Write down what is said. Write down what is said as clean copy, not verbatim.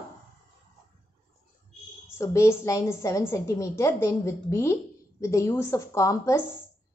So baseline is 7 centimeter. Then with B, with the use of compass,